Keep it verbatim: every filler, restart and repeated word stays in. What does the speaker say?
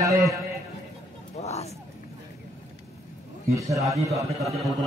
फिर से राजीव अपने कब्जे में।